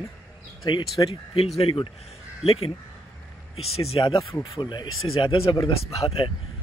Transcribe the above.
सही, it's very feels very good. लेकिन इससे ज़्यादा फ्रूटफुल है, इससे ज़्यादा ज़बरदस्त बात है।